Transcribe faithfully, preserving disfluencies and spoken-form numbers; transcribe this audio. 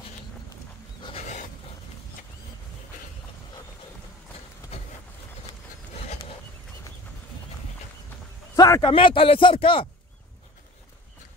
Cerca, métale cerca.